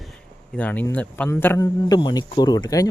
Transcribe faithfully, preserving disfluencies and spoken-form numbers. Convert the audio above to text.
ഇതാണ് ഇന്ന് പന്ത്രണ്ട് മണിക്കൂർ കൊണ്ട് കഴിഞ്ഞ.